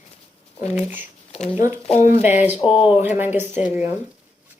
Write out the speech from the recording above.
13, 14, 15. Oo, hemen gösteriyorum.